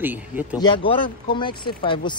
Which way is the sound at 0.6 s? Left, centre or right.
Centre.